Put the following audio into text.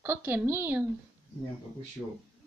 Coche miu! Mi-am făcut și eu.